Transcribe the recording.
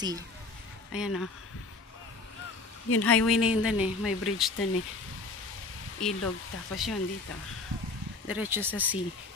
Sea. Ayan o. Yun, highway na yun dun eh. May bridge dun eh. Ilog. Tapos yun dito. Diretso sa sea.